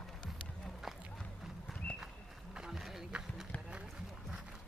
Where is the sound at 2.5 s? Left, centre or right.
Centre.